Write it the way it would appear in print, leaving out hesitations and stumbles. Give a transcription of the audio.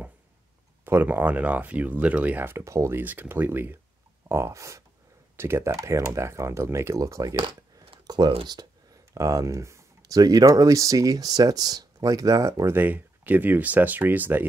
put them on and off, you literally have to pull these completely off to get that panel back on to make it look like it closed. So you don't really see sets like that where they give you accessories that you